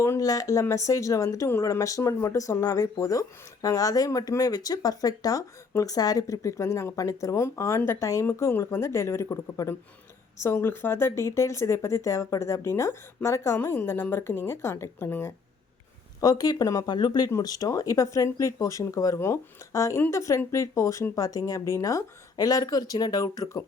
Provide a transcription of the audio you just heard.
ஃபோனில் இல்லை மெசேஜில் வந்துட்டு உங்களோட மெஷர்மெண்ட் மட்டும் சொன்னாவே போதும். நாங்கள் அதை மட்டுமே வச்சு பர்ஃபெக்டாக உங்களுக்கு சாரீ ப்ரீப்ளீட் வந்து நாங்கள் பண்ணி தருவோம். ஆன் the டைமுக்கு உங்களுக்கு வந்து டெலிவரி கொடுக்கப்படும். ஸோ உங்களுக்கு ஃபர்தர் டீட்டெயில்ஸ் இதை பற்றி தேவைப்படுது அப்படின்னா மறக்காமல் இந்த நம்பருக்கு நீங்கள் காண்டாக்ட் பண்ணுங்கள். ஓகே, இப்போ நம்ம பல்லு ப்ளீட் முடிச்சிட்டோம். இப்போ ஃப்ரண்ட் ப்ளீட் போர்ஷனுக்கு வருவோம். இந்த front pleat portion பார்த்தீங்க அப்படின்னா எல்லாருக்கும் ஒரு சின்ன டவுட் இருக்கும்.